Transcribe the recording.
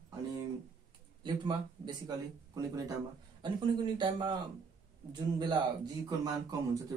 अनि लेफ्टमा बेसिकली कुनै कुनै टाइममा। अनि कुनै कुनै टाइममा जुन बेला जीको मान कम हुन्छ, त्यो।